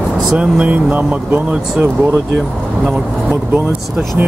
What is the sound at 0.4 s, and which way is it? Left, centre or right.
Speech, right.